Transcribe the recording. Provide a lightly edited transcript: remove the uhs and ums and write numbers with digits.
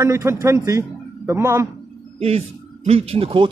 January 2020, the mum is breaching the court.